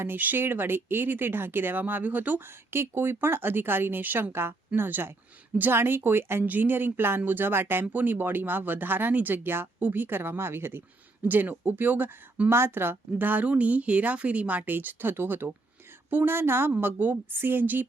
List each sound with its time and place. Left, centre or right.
0.0 s speech: right